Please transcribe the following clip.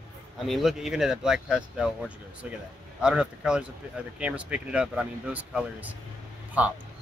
I mean, look even at the black pastel orange ghost. Look at that. I don't know if the colors are, the camera's picking it up, but I mean, those colors pop.